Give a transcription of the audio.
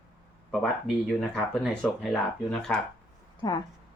ประวัติดีอยู่นะครับ เพิ่นให้โชคให้ลาภอยู่นะครับ ค่ะ